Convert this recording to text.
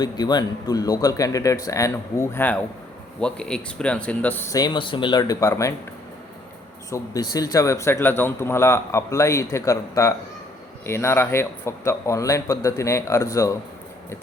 Given to local candidates and who have work experience in the same similar department. So बिसिलच्या वेबसाईटला जाऊन तुम्हाला apply इथे करता येणार आहे. फक्त ऑनलाईन पद्धतीने अर्ज.